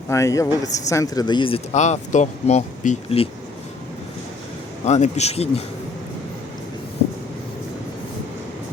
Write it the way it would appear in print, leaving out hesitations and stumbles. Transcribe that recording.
А є вулиці в центрі, де їздять автомобілі, а не пішохідні.